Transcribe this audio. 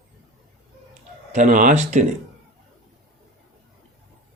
తన ఆస్తిని.